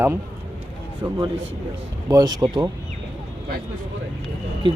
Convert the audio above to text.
নাম? সমর ঋষি দাস। বয়স কত? কি?